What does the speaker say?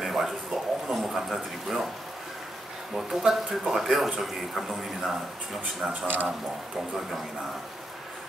와주셔서 너무너무 감사드리고요. 뭐 똑같을 것 같아요. 저기 감독님이나 준혁 씨나 저나 뭐 동석이 형이나.